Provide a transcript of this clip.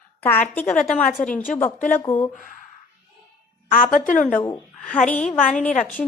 కార్తీక వ్రతమాచరించు భక్తులకు ఆపత్తులుండవు. హరి వానిని.